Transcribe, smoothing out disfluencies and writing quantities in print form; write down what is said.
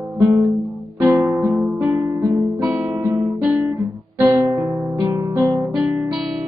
(no speech)